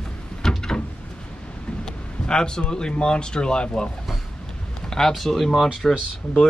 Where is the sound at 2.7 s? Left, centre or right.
Left.